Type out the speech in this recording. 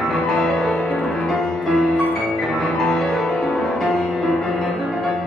(no speech)